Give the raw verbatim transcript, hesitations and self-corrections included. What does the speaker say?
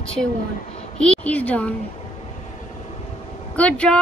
two, one. He, he's done. Good job.